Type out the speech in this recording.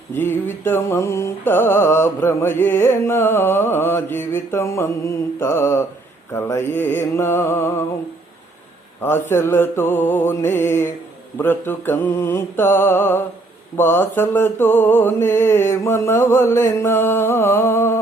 జీవితమంతా భ్రమయేనా, జీవితమంతా కలయేనా? ఆశలతోనే బ్రతుకంతా బాసలతోనే మనవలెనా?